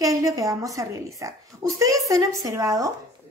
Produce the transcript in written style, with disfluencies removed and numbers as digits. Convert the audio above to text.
¿Qué es lo que vamos a realizar? Ustedes han observado.